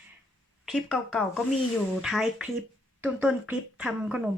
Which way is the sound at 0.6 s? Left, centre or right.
Centre.